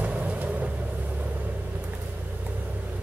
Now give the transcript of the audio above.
(no speech)